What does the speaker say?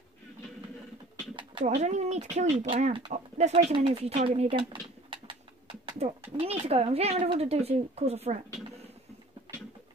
I don't even need to kill you, but I am. Oh, there's way too many if you target me again. You need to go. I'm getting rid of all the dudes who cause a threat.